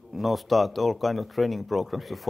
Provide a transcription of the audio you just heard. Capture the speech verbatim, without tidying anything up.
Now start all kind of training programs to.